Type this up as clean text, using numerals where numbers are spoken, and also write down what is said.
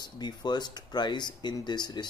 The first prize in this.